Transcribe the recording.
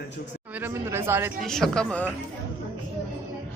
Kameramın rezaletliği şaka mı?